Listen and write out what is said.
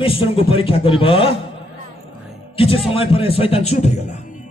ପରମେଶ୍ୱରଙ୍କୁ ପରୀକ୍ଷା କରିବ। କିଛି ସମୟ ପରେ ଶୈତାନ ଚୁପ୍ ହେଇଗଲା।